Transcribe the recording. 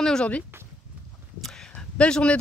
Aujourd'hui. Belle journée.